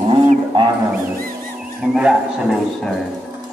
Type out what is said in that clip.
With honor. Congratulations.